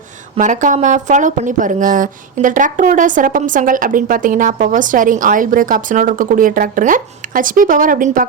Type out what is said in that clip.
மறக்காமல் ஃபாலோ பண்ணி பாருங்கள். இந்த டிராக்டரோட சிறப்பம்சங்கள் அப்படின்னு பார்த்தீங்கன்னா power steering, oil break ஆப்ஷனோட இருக்கக்கூடிய டிராக்டருங்க. ஹெச்பி பவர் அப்படின்னு.